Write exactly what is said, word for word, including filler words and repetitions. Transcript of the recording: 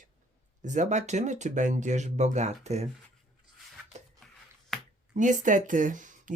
Zobaczymy, czy będziesz bogaty. Niestety,